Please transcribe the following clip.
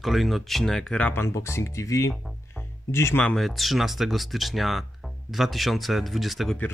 Kolejny odcinek Rap Unboxing TV. Dziś mamy 13 stycznia 2021.